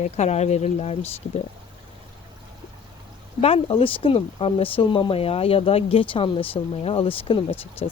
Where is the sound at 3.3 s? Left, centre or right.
Left.